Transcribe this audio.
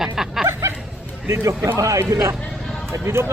Di joke lang mga idol ah. Nag-joke.